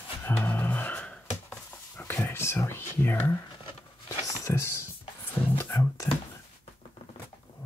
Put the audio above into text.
Uh, okay, so here, does this fold out then?